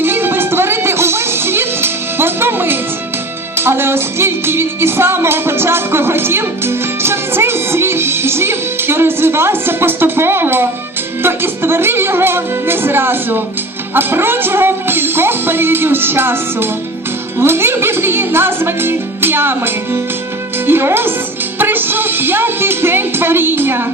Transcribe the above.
Міг би створити увесь світ в одну мить. Але оскільки він із самого початку хотів, щоб цей світ жив і розвивався поступово, то і створив його не зразу, а протягом кількох періодів часу. Вони в Біблії названі днями. І ось прийшов п'ятий день творіння.